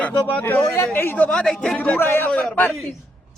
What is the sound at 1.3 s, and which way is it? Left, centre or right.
Speech, centre.